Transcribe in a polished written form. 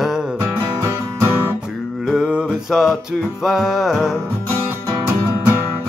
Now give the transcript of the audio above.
True love is hard to find.